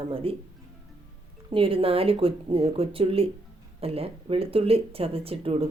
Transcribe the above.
മതി. ഇനി ഒരു 4 കൊച്ചുള്ളി അല്ല വെളുത്തുള്ളി ചതച്ചിട്ട് കൊടുക്കുക.